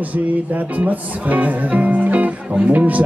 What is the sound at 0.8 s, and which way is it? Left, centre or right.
Music, right.